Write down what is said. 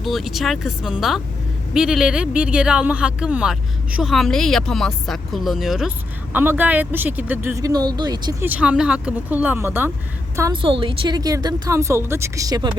İçer kısmında bir ileri bir geri alma hakkım var. Şu hamleyi yapamazsak kullanıyoruz. Ama gayet bu şekilde düzgün olduğu için hiç hamle hakkımı kullanmadan tam sollu içeri girdim. Tam sollu da çıkış yapabilirim.